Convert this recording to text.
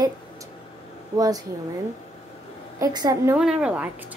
It was human, except no one ever liked